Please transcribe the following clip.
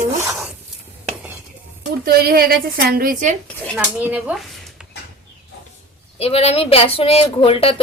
পুর তৈরি হয়ে গেছে স্যান্ডউইচের, নামিয়ে নেব। এবার আমি বেসনের ঘোলটা।